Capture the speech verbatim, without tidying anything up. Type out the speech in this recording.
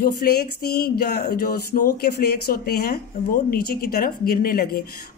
जो फ्लेक्स थी, जो स्नो के फ्लेक्स होते हैं, वो नीचे की तरफ गिरने लगे।